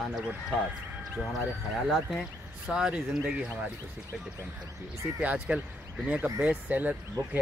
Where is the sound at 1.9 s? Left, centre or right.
Centre.